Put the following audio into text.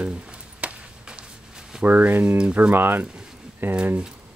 We're in Vermont and